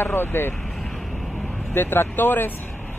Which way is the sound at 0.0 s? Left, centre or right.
Left.